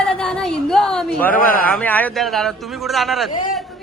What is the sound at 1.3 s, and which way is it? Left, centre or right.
Speech, left.